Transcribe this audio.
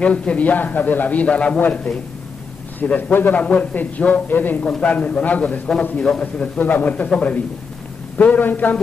Aquel que viaja de la vida a la muerte, si después de la muerte yo he de encontrarme con algo desconocido, es que después de la muerte sobrevivo. Pero en cambio,